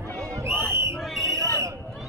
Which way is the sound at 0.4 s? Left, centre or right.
Right.